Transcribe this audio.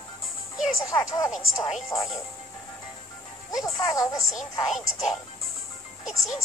Here's a heartwarming story for you. Little Carlo was seen crying today. It seems